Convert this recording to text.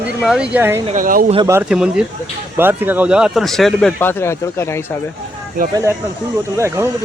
મંદિરમાં આવી ગયા છે ને કાંઈક આવું છે બહારથી મંદિર, બહારથી કાંઈક આવું. આ ત્રણ શેડ બેડ પાથર્યા છે તડકાના હિસાબે. એટલે પહેલાં એકદમ ખુલ્લું હતું ભાઈ, ઘણું બધું.